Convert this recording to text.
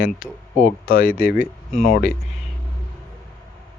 ನಿಂತು ಹೋಗ್ತಾ ಇದ್ದೀವಿ ನೋಡಿ.